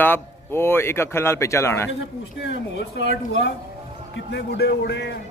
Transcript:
आप वो एक अखल नाल पेचा लाना है। से पूछते हैं माहौल स्टार्ट हुआ, कितने गुड्डे उड़े हैं।